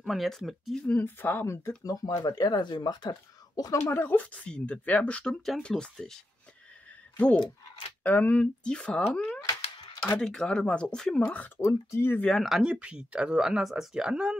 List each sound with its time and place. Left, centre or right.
0.0 s speech: centre
0.9 s speech: left
1.9 s speech: left
3.8 s speech: left; by 6.1 s centre
7.3 s mechanisms: left
8.0 s speech: centre
11.5 s speech: left
12.3 s speech: centre